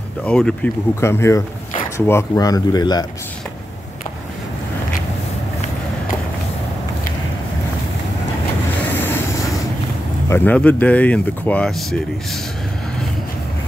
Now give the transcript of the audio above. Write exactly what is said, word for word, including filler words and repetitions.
The older people who come here to walk around and do their laps. Another day in the Quad Cities.